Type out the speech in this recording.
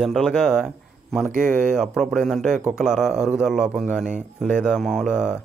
జనరల్గా మనకి అప్పుడప్పుడు ఏంటంటే కుక్కల అరుగుదల లోపం కానీ లేదా మామూలుగా.